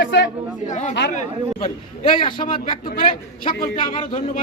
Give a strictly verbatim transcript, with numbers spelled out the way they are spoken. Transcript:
আর এই আশাবাদ ব্যক্ত করে সকলকে আবারও ধন্যবাদ।